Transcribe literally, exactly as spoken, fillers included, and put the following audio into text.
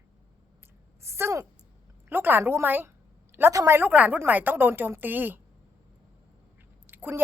ซึ่ง ลูกหลานรู้ไหม แล้วทำไมลูกหลานรุ่นใหม่ต้องโดนโจมตี คุณ